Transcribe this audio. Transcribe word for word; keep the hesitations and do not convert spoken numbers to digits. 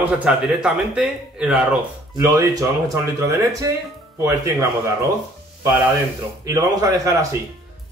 Vamos a echar directamente el arroz. Lo dicho, vamos a echar un litro de leche, pues cien gramos de arroz para adentro. Y lo vamos a dejar así.